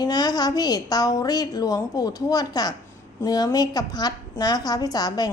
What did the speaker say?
นะคะพี่เตารีดหลวงปู่ทวดค่ะ เนื้อเมฆพัดนะคะพี่จ๋าแบ่ง